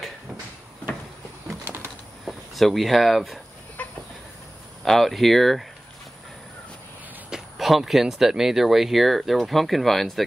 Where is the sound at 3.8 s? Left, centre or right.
Left.